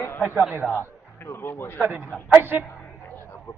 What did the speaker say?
발표합니다. 축하드립니다. 80.